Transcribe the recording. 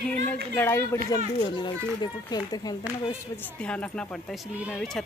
इनमें लड़ाई भी बड़ी जल्दी होने लगती है। देखो खेलते खेलते ना, तो इस वजह से ध्यान रखना पड़ता है, इसलिए मैं भी छत।